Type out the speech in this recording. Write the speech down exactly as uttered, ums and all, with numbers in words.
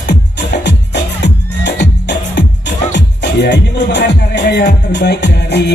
Ya, ini merupakan karya-karya terbaik dari.